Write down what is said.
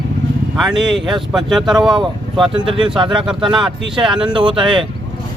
आणि ह्या 75वा स्वातंत्र्य दिन साजरा करताना अतिशय आनंद होत आहे.